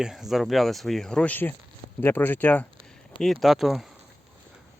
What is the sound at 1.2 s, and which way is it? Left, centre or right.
Speech, left.